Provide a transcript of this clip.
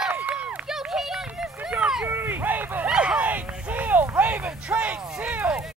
Go, Kaden! Good job, Judy! Raven, Trey, Seal! Raven, Trey, Seal!